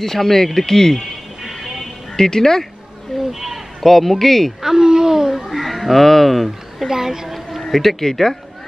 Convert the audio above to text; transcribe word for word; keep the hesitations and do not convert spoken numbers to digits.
সামনে এটা কি টিটি না? ক মুগি? আম্মু। ও, এটা কি? এটা?